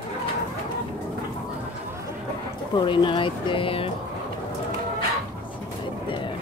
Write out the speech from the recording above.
Foreigner right there. Right there.